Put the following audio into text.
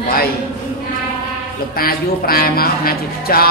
លោកតាយួរប្រែមកថាជាខ្យ